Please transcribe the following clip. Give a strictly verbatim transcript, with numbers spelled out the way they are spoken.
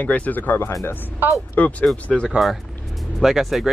And Grace, there's a car behind us. Oh. Oops, oops, there's a car. Like I said, Grace.